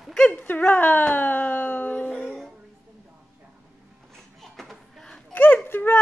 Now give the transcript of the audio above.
Good throw. Good throw.